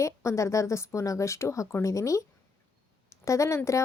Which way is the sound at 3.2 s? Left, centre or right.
Left.